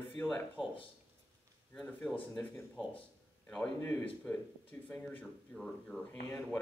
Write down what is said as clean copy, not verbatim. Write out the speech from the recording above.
Feel that pulse. You're going to feel a significant pulse. And all you do is put two fingers, your hand, whatever.